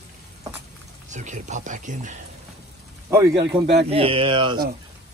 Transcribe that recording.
It's okay to pop back in. Oh, you got to come back in? Yeah. Oh.